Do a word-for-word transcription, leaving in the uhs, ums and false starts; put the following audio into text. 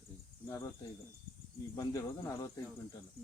ನಲವತ್ತೈದು ಈಗ ಬಂದಿರೋದು ನಲವತ್ತೈದು ಕ್ವಿಂಟಲ್.